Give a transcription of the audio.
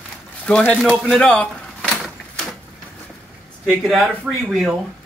Let's go ahead and open it up. Let's take it out of freewheel.